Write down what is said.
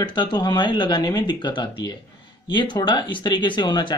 बैठता तो हमारे लगाने में दिक्कत आती है। ये थोड़ा इस तरीके से होना चाहिए।